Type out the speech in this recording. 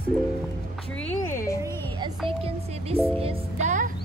Tree. Tree. As you can see, this is the